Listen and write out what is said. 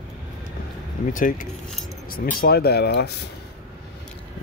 Let me slide that off.